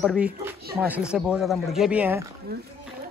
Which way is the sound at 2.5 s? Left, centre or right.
Right.